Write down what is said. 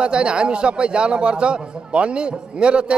चाहिँ हामी सबै जानुपर्छ भन्ने मेरो।